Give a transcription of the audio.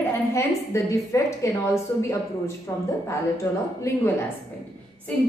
And hence the defect can also be approached from the palatal or lingual aspect.